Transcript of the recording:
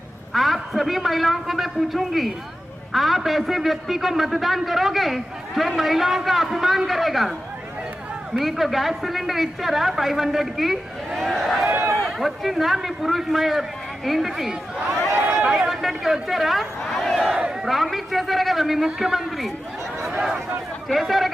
आप सभी महिलाओं को मैं पूछूंगी, आप ऐसे व्यक्ति को मतदान करोगे जो महिलाओं का अपमान करेगा? మీకు గ్యాస్ సిలిండర్ ఇచ్చారా 500 కి? వచ్చిందా మీ పురుష ఇంటికి? 500 కి వచ్చారా? ప్రామిస్ చేశారు కదా మీ ముఖ్యమంత్రి, చేశారు.